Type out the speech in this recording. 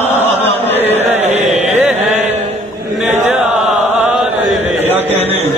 रहे हैं निजात। क्या कहने।